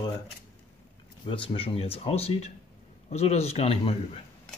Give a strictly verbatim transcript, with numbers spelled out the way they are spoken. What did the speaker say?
Würzmischung jetzt aussieht. Also das ist gar nicht mal übel.